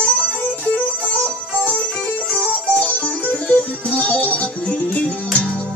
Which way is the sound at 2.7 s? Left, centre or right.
Left.